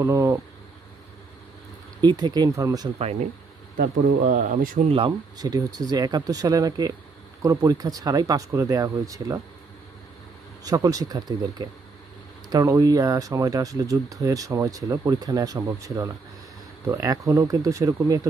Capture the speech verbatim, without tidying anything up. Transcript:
কোনো ই থেকে ইনফরমেশন পাইনি। তারপরেও আমি শুনলাম সেটি হচ্ছে যে একাত্তর সালে নাকি কোনো পরীক্ষা ছাড়াই পাশ করে দেওয়া হয়েছিল সকল শিক্ষার্থীদেরকে, কারণ ওই সময়টা আসলে যুদ্ধের সময় ছিল, পরীক্ষা নেওয়া সম্ভব ছিল না। তো এখনও কিন্তু সেরকমই একটা।